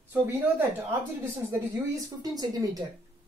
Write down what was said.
So we know that object distance, that is u, is 15 centimeter.